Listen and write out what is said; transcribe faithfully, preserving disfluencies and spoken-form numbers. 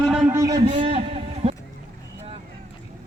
વિનંતી કે જે.